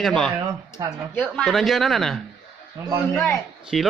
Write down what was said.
กันบ่ เนาะท่านเนาะ เยอะมาก ตัวนั้นเยอะนั่นน่ะ มันบาง อึ่งด้วย ขี่รถ